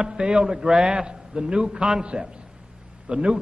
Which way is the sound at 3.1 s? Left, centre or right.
Right.